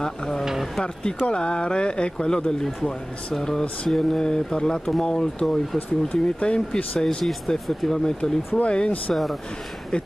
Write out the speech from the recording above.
Particolare è quello dell'influencer. Si è ne parlato molto in questi ultimi tempi, se esiste effettivamente l'influencer e